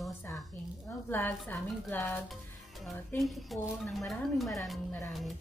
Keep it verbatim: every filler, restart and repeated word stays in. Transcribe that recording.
Sa aking uh, vlog, sa aming vlog. Uh, thank you po ng maraming maraming maraming.